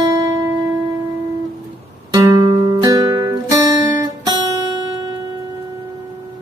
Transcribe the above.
(no speech)